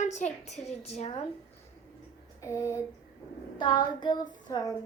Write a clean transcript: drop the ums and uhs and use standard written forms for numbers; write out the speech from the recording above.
Çektireceğim. Dalgalı fön.